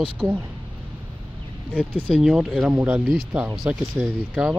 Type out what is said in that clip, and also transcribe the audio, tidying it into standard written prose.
Este señor era muralista, o sea que se dedicaba.